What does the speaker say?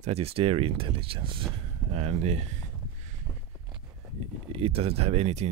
That is their intelligence, and it doesn't have anything.